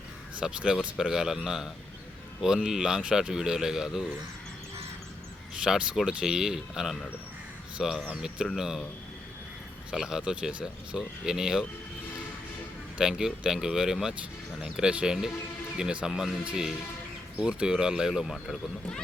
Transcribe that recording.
Subscribers పెరగాలన్నా only long short వీడియోలే కాదు, shorts కూడా చెయ్యి అని అన్నాడు. సో ఆ మిత్రుని సలహాతో చేశా. So anyhow, thank you, thank you very much. నన్ను ఎంకరేజ్ చేయండి. దీనికి సంబంధించి పూర్తి వివరాలు లైవ్లో మాట్లాడుకుందాం.